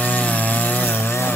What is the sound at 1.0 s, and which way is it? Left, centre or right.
Chainsaw, left.